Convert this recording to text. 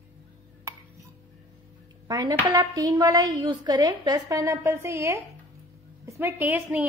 Pineapple आप tin वाला ही use करें, फ्रेश पाइनएप्पल से ये इसमें टेस्ट नहीं।